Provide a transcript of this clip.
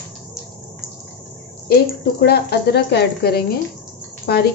एक टुकड़ा अदरक ऐड करेंगे बारीक।